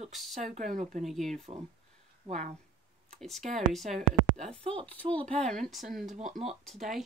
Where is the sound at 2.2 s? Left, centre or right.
Right.